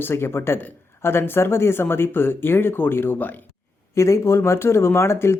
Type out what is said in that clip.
செய்யப்பட்டது. அதன் சர்வதேச மதிப்பு 7 கோடி ரூபாய். இதேபோல் மற்றொரு விமானத்தில்.